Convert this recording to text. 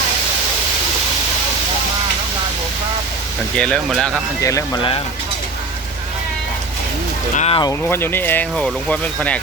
กางเกงเลอะหมดแล้วครับกางเกงเลอะหมดแล้ว อ้าวลุงพลอยู่นี่เองโหลุงพลเป็นแผนก